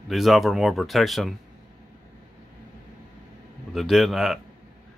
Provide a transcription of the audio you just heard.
These offer more protection, but they did not.